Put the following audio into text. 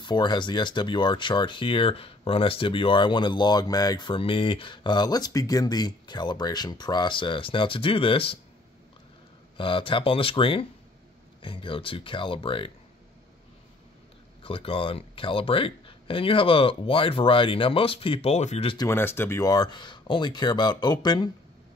4 has the SWR chart here. We're on SWR. I want to log mag for me. Let's begin the calibration process. Now to do this, tap on the screen and go to calibrate. Click on calibrate, and you have a wide variety. Now most people, if you're just doing SWR, only care about open,